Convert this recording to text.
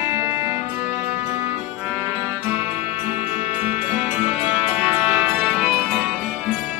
(no speech)